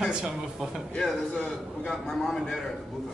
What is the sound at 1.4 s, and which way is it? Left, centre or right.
A man's voice, centre.